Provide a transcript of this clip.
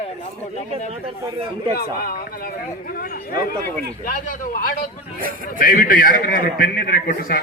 ಸಿಂಟೆಕ್ಸಾ? ಯಾವಾಗ ತಗೊಬಂದಿದ್ದೆ? ದಯವಿಟ್ಟು ಯಾರ ಹತ್ರನಾದ್ರೂ ಪೆನ್ ಇದ್ರೆ ಕೊಟ್ಟು.